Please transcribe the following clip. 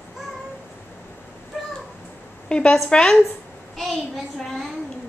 Are you best friends? Hey, best friend.